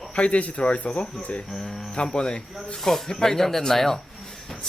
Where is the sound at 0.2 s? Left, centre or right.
Left.